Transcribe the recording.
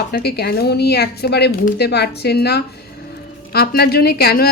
আপনাকে কেন উনি একেবারে ভুলতে পারছেন না, আপনার জন্য কেন।